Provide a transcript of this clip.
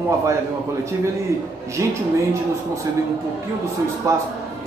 Vai haver uma coletiva, ele gentilmente nos concedeu um pouquinho do seu espaço.